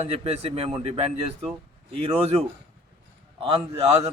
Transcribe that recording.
అని చెప్పేసి మేము డిమాండ్ చేస్తూ ఈరోజు ఆంధ్ర.